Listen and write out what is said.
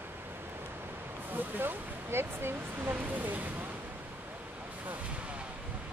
So, jetzt nimmst du ihn dann vielleicht.